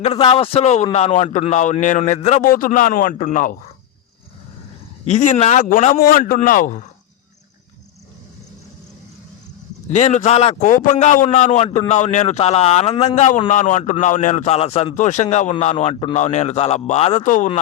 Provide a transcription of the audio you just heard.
జాగ్రత్తావస్థలో ఉన్నాను అంటున్నావు, నేను నిద్రపోతున్నాను అంటున్నావు, ఇది నా గుణము అంటున్నావు, నేను చాలా కోపంగా ఉన్నాను అంటున్నావు, నేను చాలా ఆనందంగా ఉన్నాను అంటున్నావు, నేను చాలా సంతోషంగా ఉన్నాను అంటున్నావు, నేను చాలా బాధతో ఉన్నాను.